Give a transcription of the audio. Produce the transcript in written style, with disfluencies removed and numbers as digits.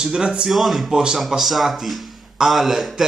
Considerazioni, poi siamo passati al